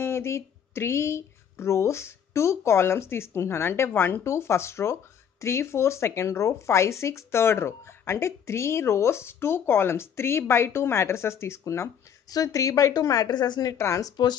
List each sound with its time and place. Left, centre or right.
0.0 s speech: left
12.3 s speech: left
13.3 s a woman's voice: left
13.7 s speech: left
14.0 s speech: left